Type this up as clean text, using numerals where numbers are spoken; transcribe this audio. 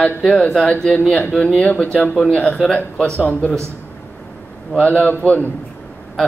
Ada sahaja niat dunia bercampur dengan akhirat, kosong terus. Walaupun.